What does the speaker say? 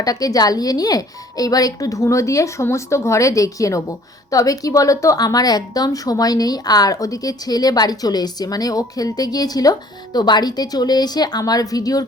টাকে জ্বালিয়ে নিয়ে এইবার একটু ধুনো দিয়ে সমস্ত ঘরে দেখিয়ে নেবো। তবে কি বলতো, আমার একদম সময় নেই। আর ওদিকে ছেলে বাড়ি চলে এসছে, মানে ও খেলতে গিয়েছিল, তো বাড়িতে চলে এসে আমার ভিডিওর।